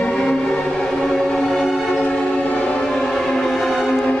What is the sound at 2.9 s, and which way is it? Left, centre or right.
Music, centre.